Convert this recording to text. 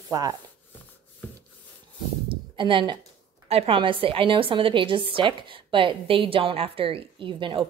Flat. And then I promise, I know some of the pages stick, but they don't after you've been open.